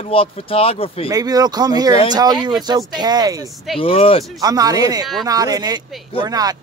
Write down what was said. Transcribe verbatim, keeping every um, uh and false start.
Sidewalk photography. Maybe they'll come here and tell you it's okay. Good. I'm not in it. We're not in it. We're not.